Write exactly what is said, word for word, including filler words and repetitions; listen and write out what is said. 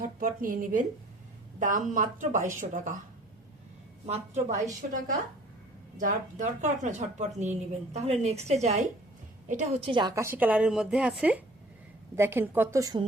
ঝটপট নিয়ে নেবেন। দাম মাত্র বাইশশো টাকা, মাত্র বাইশশো টাকা। যার দরকার আপনার ঝটপট নিয়ে নেবেন। তাহলে নেক্সটে যাই। এটা হচ্ছে যে আকাশি কালারের মধ্যে আছে, দেখেন কত সুন্দর।